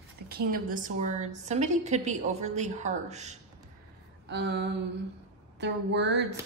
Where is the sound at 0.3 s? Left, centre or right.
Right.